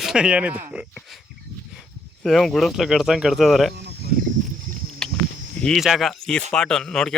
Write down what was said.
ಏನಿದು, ಸೇಮ್ ಗುಡಿಸ್ಲು ಕಟ್ತಂಗೆ ಕಟ್ತಿದಾರೆ. ಈ ಜಾಗ, ಈ ಸ್ಪಾಟ್ ನೋಡ್ಕೊಂಡು.